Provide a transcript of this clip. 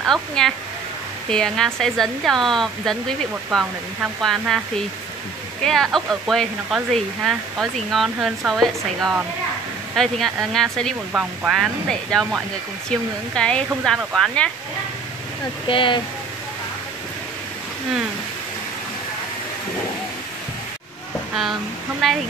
Ốc nha. Thì Nga sẽ dẫn quý vị một vòng để mình tham quan ha. Thì cái ốc ở quê thì nó có gì ha, có gì ngon hơn so với ở Sài Gòn. Đây thì Nga sẽ đi một vòng quán để cho mọi người cùng chiêm ngưỡng cái không gian của quán nhé. Ok. Hôm nay thì